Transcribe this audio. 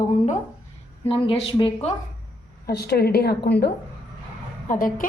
ತಗೊಂಡು ನಮ್ಗೆ ಎಷ್ಟು ಬೇಕೋ ಅಷ್ಟು ಹಿಡಿ ಹಾಕ್ಕೊಂಡು ಅದಕ್ಕೆ.